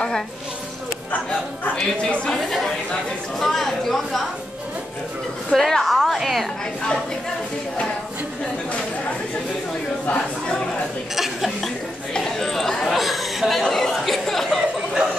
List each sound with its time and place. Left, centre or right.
1.8 s a woman's voice: centre
2.4 s a woman's voice: centre
5.5 s a woman's voice: centre
10.0 s a sound: centre
11.1 s chuckle: centre
11.6 s chatter: centre
12.9 s chatter: centre